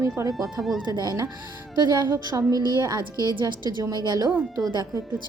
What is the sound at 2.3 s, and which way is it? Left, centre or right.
Speech, right.